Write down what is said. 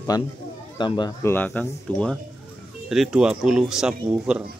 Depan tambah belakang 2, jadi 20 subwoofer.